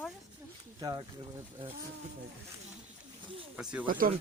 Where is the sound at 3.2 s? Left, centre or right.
Right.